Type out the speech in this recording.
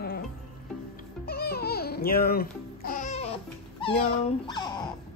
にゃん。にゃん。